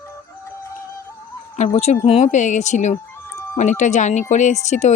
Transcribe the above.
আর প্রচুর ঘুমও পেয়ে গেছিলো, অনেকটা জার্নি করে এসেছি তো।